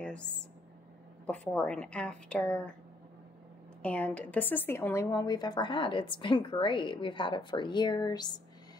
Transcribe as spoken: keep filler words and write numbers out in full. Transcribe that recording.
Is before and after. And this is the only one we've ever had. It's been great. We've had it for years.